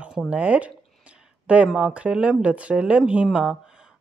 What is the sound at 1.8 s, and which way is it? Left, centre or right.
Speech, right.